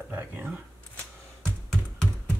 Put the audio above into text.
Back in.